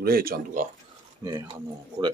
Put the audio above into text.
レイちゃんとか、ね、これ。